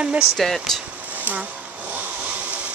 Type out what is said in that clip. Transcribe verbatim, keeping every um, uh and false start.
I missed it. Huh.